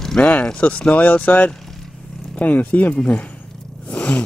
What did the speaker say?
Man, it's so snowy outside. Can't even see him from here.